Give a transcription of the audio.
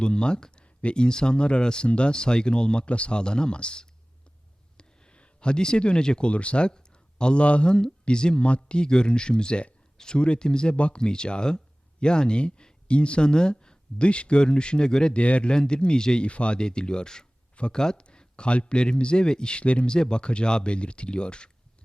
Bulunmak ve insanlar arasında saygın olmakla sağlanamaz. Hadise dönecek olursak, Allah'ın bizim maddi görünüşümüze, suretimize bakmayacağı, yani insanı dış görünüşüne göre değerlendirmeyeceği ifade ediliyor. Fakat kalplerimize ve işlerimize bakacağı belirtiliyor.